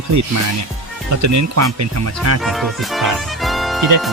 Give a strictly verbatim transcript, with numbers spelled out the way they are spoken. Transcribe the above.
ผลิตมาเนี่ยเราจะเน้นความเป็นธรรมชาติของตัวผลิตภัณฑ์ที่ได้